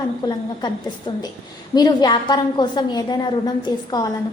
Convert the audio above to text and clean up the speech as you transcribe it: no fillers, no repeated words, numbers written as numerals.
అనుకూలంగా కనిపిస్తుంది. మీరు వ్యాపారం కోసం ఏదైనా రుణం తీసుకోవాలను.